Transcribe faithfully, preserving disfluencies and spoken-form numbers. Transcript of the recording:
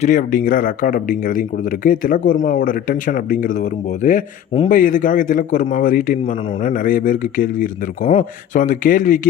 அப்படிங்கிற ரெக்கார்டு அப்படிங்கிறதையும் கொடுத்துருக்கு. திலக் வர்மாவோட ரிட்டன்ஷன் அப்படிங்கிறது வரும்போது மும்பை எதுக்காக திலக் வர்மாவை ரீட்டைன் பண்ணணும்னு நிறைய பேருக்கு கேள்வி இருந்திருக்கும். ஸோ அந்த கேள்விக்கு.